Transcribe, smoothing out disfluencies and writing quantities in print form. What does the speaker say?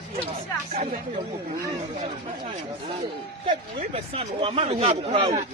Wei bɛsan no, wama me lab koraa o.